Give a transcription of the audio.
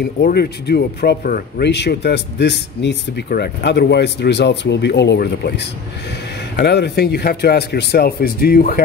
In order to do a proper ratio test, this needs to be correct. Otherwise, the results will be all over the place. Another thing you have to ask yourself is, do you